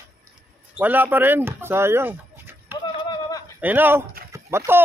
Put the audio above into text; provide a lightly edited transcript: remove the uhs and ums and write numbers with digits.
Wala pa rin. Sayang. Ayun na oh. Bato.